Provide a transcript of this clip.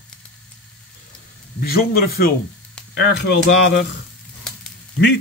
Bijzondere film. Erg gewelddadig. Niet.